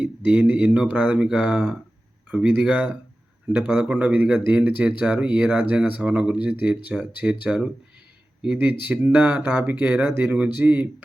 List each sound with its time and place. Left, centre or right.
0.0 s speech: centre